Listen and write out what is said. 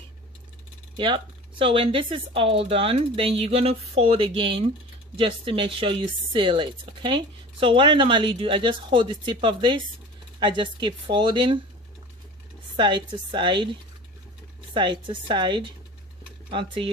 Yep. So when this is all done, then you're gonna fold again just to make sure you seal it, okay? So what I normally do, I just hold the tip of this. I just keep folding side to side, side to side until you